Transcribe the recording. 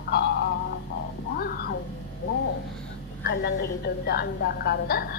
ಆಕಾರದ ಹಣ್ಣು. ಕಲ್ಲಂಗಡಿ ದೊಡ್ಡ ಅಂಡಾಕಾರದ.